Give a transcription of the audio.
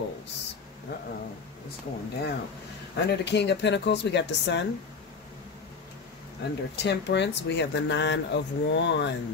Uh-oh, it's going down. Under the King of Pentacles, we got the Sun. Under Temperance, we have the Nine of Wands.